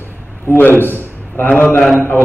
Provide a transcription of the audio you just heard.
Who else rather than our